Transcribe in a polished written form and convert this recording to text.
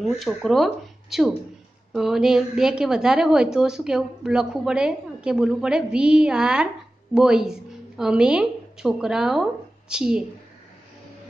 હું છોકરો છું. અને બે કે વધારે હોય તો શું કહેવું, લખવું પડે કે બોલવું પડે? We are boys. અમે છોકરાઓ છીએ.